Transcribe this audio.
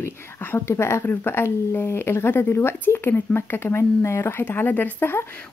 هحط بقى اغرف بقى الغدا دلوقتي. كانت مكة كمان راحت على درسها.